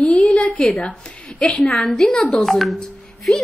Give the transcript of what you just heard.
جميلة كده. إحنا عندنا doesn't في.